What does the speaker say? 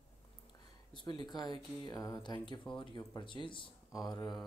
इस पर लिखा है कि thank you for your purchase और।